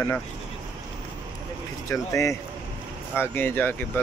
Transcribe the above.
ना, फिर चलते हैं आगे जाके।